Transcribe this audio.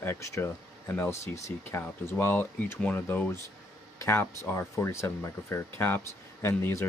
extra MLCC caps as well. Each one of those caps are 47 microfarad caps, and these are